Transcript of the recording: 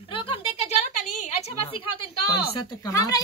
रोक हम देख के जरूरत नहीं, अच्छा बात सिखाओ तनी तो। पैसा तो कमा। हमरा।